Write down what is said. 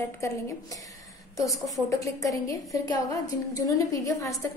Set कर लेंगे, तो उसको फोटो क्लिक करेंगे। फिर क्या होगा, जिन्होंने पीडीएफ आज तक।